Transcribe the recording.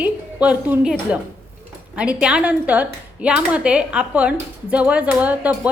परतून घेतलं आणि त्यानंतर यामध्ये आपण जवळजवळ तब्बल.